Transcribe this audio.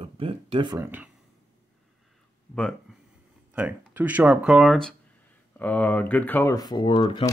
A bit different. But hey, two sharp cards. Good color for to come.